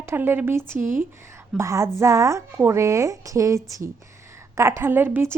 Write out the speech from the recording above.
কাঁঠালের বিচি ভাজা করে খেয়েছি। কাঁঠালের বিচি।